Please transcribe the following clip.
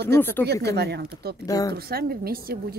Ну, с топиками. Варианты. Топики с трусами вместе будет.